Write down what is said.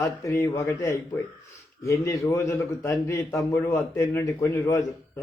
రాత్రి ఒకటే అయిపోయి. ఎన్ని రోజులకు తండ్రి తమ్ముడు అత్తే నుండి కొన్ని రోజులు.